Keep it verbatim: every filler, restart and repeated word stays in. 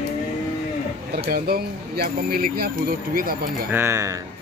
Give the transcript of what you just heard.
Tergantung yang pemiliknya butuh duit apa enggak. Nah.